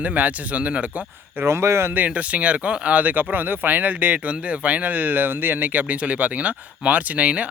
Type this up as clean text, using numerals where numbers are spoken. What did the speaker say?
வந்து மேட்சஸ் வந்து நடக்கும். ரொம்பவே வந்து இன்ட்ரெஸ்டிங்காக இருக்கும். அதுக்கப்புறம் வந்து ஃபைனல் டேட் வந்து ஃபைனல் வந்து என்றைக்கு அப்படின்னு சொல்லி பார்த்தீங்கன்னா மார்ச் 9.